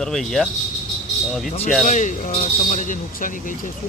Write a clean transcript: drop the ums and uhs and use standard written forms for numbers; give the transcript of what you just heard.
સરવૈયા વિછિયા. રમેશભાઈ, તમારે જે નુકસાની ગઈ છે, શું?